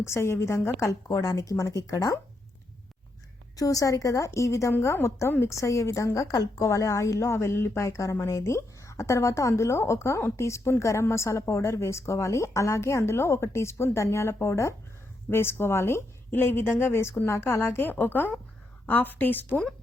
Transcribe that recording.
Mix అయ్యే విధంగా కలుపుకోవడానికి మనకి ఇక్కడ చూసారు కదా, ఈ విధంగా మొత్తం మిక్స్ అయ్యే విధంగా కలుపుకోవాలి ఆయిల్లో ఆ వెల్లుల్లిపాయ కారం అనేది. ఆ తర్వాత అందులో ఒక tea spoon garam masala powder వేసుకోవాలి. అలాగే అందులో ఒక టీ స్పూన్ ధనియాల పౌడర్ వేసుకోవాలి. ఇలా ఈ విధంగా వేసుకున్నాక అలాగే ఒక half tea spoon.